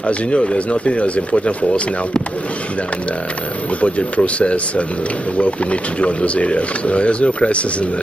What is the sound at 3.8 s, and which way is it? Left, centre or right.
Speech, left.